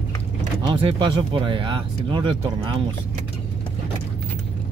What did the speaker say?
Vamos a ir paso por allá, si no retornamos.